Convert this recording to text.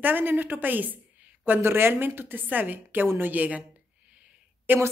Estaban en nuestro país, cuando realmente usted sabe que aún no llegan. Hemos